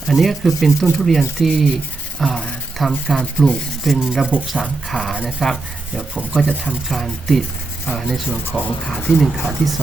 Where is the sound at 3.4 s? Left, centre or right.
Left.